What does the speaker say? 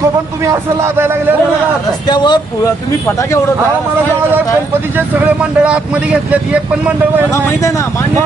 पण तुम्ही असं लादायला लागले. रस्त्यावर तुम्ही फटाके उडवता. मला सांगा, गणपतीचे सगळे मंडळ आतमध्ये घेतलेत, एक पण मंडळ बाहेर नाही. मला माहित आहे ना, मान्य.